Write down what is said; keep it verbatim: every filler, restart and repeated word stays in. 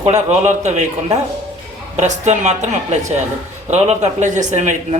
కూడా రోలర్తో వేయకుండా బ్రష్తో మాత్రం అప్లై చేయాలి. రోలర్తో అప్లై చేస్తే ఏమవుతుందంటే.